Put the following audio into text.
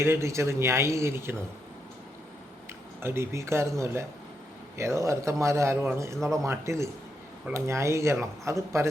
Teacher ന്യായീകരിക്കുന്നത് അത് ഡിപിക്കാരൊന്നുമല്ല, ഏതോ വരുത്തന്മാരാരുമാണ് എന്നുള്ള മട്ടിൽ ഉള്ള ന്യായീകരണം അത്.